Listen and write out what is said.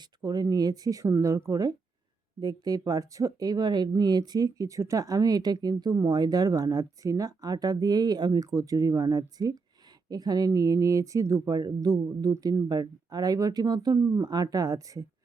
করে নিয়েছি সুন্দর করে, দেখতেই পারছো। এবারে নিয়েছি কিছুটা, আমি এটা কিন্তু ময়দার বানাচ্ছি না, আটা দিয়েই আমি কচুরি বানাচ্ছি। এখানে নিয়ে নিয়েছি 2-3 2.5 বাটি মতন আটা আছে।